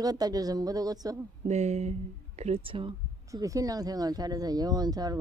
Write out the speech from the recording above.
갖다 줘서 못 오겠어. 네, 그렇죠. 지금 신앙생활 잘해서 영원 살고.